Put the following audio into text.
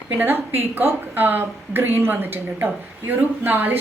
പിന്നെ അതാ peacock green വന്നിട്ടുണ്ട് കേട്ടോ. ഈ ഒരു 4.